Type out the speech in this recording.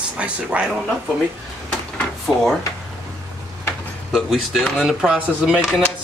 Slice it right on up for me. 4. Look, we still in the process of making that.